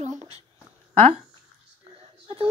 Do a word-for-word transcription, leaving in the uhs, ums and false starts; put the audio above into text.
А?